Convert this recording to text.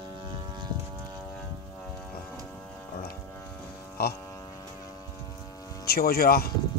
好了，好，切过去啊。